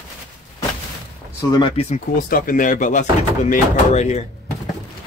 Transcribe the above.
So there might be some cool stuff in there, but let's get to the main part right here.